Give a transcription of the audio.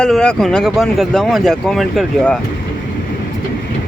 ચાલુ રાખો, નકર બંધ કરી દઉં. જા કોમેન્ટ કરજો. હા.